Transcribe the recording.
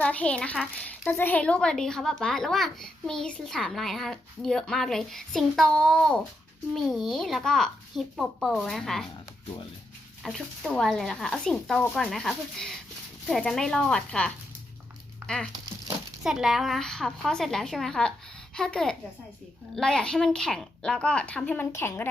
จะเทนะคะ เราจะเทรูปอะไรดีคะป๊าป๊าแล้วว่ามีสามลายนะคะ เยอะมากเลย สิงโต หมี แล้วก็ฮิปโปโปนะคะ ทุกตัวเลย เอาทุกตัวเลยนะคะ เอาสิงโตก่อนนะคะเผื่อจะไม่รอดค่ะ อ่ะ เสร็จแล้วนะคะพอเสร็จแล้วใช่ไหมคะ ถ้าเกิด เดี๋ยวใส่สีเพิ่ม เราอยากให้มันแข็งเราก็ทำให้มันแข็งก็ได้.